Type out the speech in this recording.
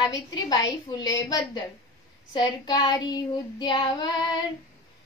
सावित्रीबाई फुले बद्दल. सरकारी हुद्द्यावर.